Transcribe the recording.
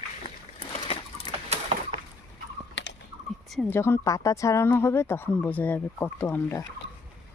দেখছেন, যখন পাতা ছাড়ানো হবে তখন বোঝা যাবে কত আমরা।